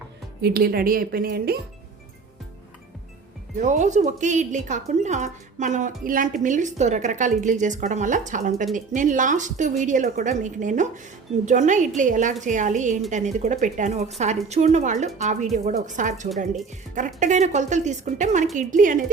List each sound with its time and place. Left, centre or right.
0.4 s a woman's voice: right
3.6 s a woman's voice: right